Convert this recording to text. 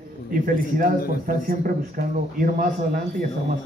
Y felicidades por estar siempre buscando ir más adelante y hacer más.